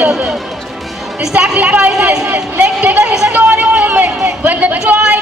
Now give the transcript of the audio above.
The sacrifices led to the historic moment when the